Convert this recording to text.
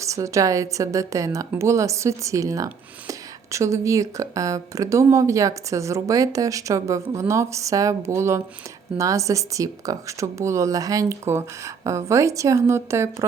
Саджається дитина, була суцільна. Чоловік придумав, як це зробити, щоб воно все було на застібках, щоб було легенько витягнути.